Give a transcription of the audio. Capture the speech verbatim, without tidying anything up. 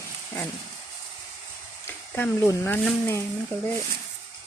อัน ทำหลุ่นมาน้ำแน่มันก็เลย